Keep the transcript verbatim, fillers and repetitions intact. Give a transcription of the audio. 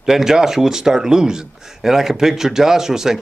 Then Joshua would start losing. And I can picture Joshua saying,